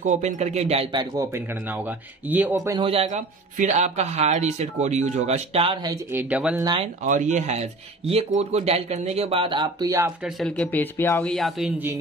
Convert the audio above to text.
को ओपन करके dial pad को ओपन करना होगा। ये ओपन हो जाएगा, फिर आपका hard reset code use होगा *#899 और ये हैश। ये कोड को डायल करने के बाद आप तो या आफ्टर सेल के पेज पे आओगे या तो इंजीनियर।